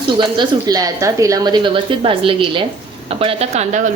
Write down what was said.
सुगंध सुटलाय, आता तेलामध्ये व्यवस्थित भाजलं गेलंय. आपण आता कांदा घालू.